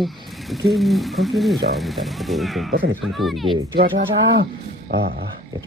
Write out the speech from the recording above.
経営に関係ねえじゃんみたいなことを言って、まさにその通りで、違う違う違う、ああ、やっ